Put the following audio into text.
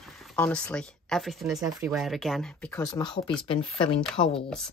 Honestly, everything is everywhere again because my hubby's been filling holes.